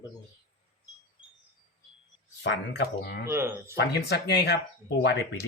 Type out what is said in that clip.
ฝันครับผม เออ ฝันเห็นสัตว์ไงครับ ปูว่าได้ไป